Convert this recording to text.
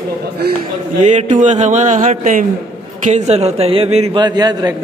ये टूर हमारा हर time cancel होता है, ये मेरी बात याद रखना।